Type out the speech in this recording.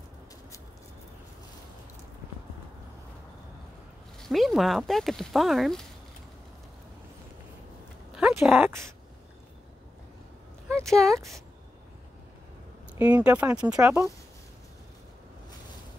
Meanwhile, back at the farm. Hi, Jax. Hi, Jax. You gonna go find some trouble?